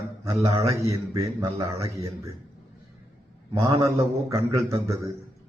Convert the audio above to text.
நல்ல அழகி என்பேன், நல்ல அழகி என்பேன். மானல்லவோ கண்கள் தந்தது.